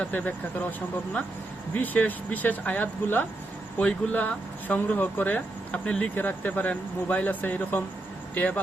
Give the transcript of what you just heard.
ব্যাখ্যা করা অসম্ভব না। বিশেষ বিশেষ আয়াতগুলা ওইগুলা সংগ্রহ করে আপনি লিখে রাখতে পারেন। মোবাইল আছে, এরকম ট্যাব।